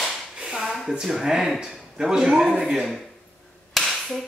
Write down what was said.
5. That's your hand. That was your hand again. 6.